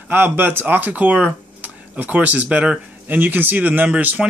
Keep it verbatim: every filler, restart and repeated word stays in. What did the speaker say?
Uh, but octa-core, of course, is better. And you can see the numbers twenty.